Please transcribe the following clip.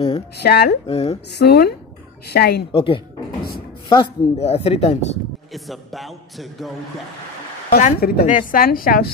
Shall soon shine. Okay. First, three times. It's about to go down. First three times. The sun shall